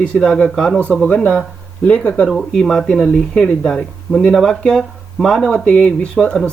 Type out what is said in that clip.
ಕಾಣುವ ಸೊಬಗನ್ನು ಲೇಖಕರು ಈ ಮಾತಿನಲ್ಲಿ ಹೇಳಿದ್ದಾರೆ. ಮುಂದಿನ ವಾಕ್ಯ, ಮಾನವತೆಯೇ ವಿಶ್ವ.